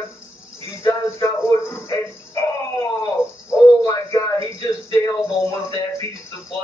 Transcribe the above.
He's down Scott Wood, and oh my God, he just nailed him with that piece of